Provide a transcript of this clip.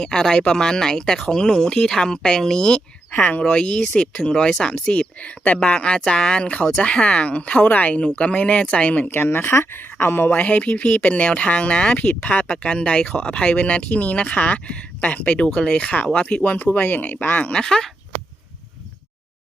อะไรประมาณไหน แต่ของหนูที่ทำแปลงนี้ห่าง 120 ถึง 130 แต่บางอาจารย์เขาจะห่างเท่าไหร่หนูก็ไม่แน่ใจเหมือนกันนะคะ เอามาไว้ให้พี่ๆเป็นแนวทางนะ ผิดพลาดประการใดขออภัยไว้ณที่นี้นะคะไปดูกันเลยค่ะว่าพี่อ้วนพูดว่ายังไงบ้างนะคะ